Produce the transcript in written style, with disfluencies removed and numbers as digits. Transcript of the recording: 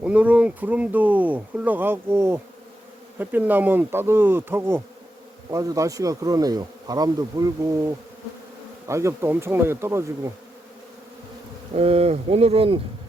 오늘은 구름도 흘러가고 햇빛 나면 따뜻하고 아주 날씨가 그러네요. 바람도 불고 낙엽도 엄청나게 떨어지고. 오늘은